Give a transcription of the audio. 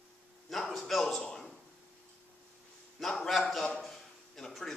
Not with bells on, not wrapped up in a pretty